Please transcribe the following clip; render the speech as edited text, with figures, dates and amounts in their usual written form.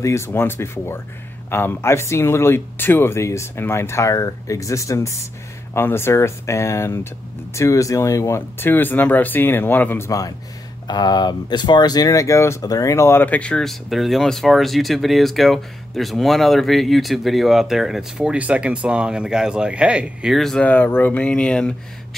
These once before. I've seen literally two of these in my entire existence on this earth, and two is the only one. Two is the number I've seen, and one of them's mine. As far as the internet goes, there ain't a lot of pictures. They're the only, as far as YouTube videos go, there's one other YouTube video out there, and it's 40 seconds long, and the guy's like, hey, here's a Romanian